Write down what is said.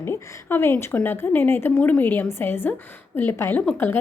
అవి వేయించుకున్నాక నేనైతే 3 medium size ఉల్లిపాయలు ముక్కలుగా.